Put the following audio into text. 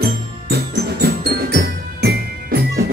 (no speech)